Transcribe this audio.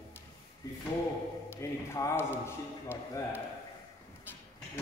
Before any cars and shit like that.